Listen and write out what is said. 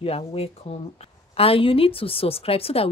You are welcome. And you need to subscribe so that